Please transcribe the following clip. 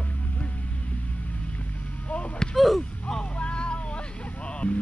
Oh my God. Oh wow.